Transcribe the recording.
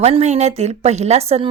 श्रावण महिन्यातील पहिला सण.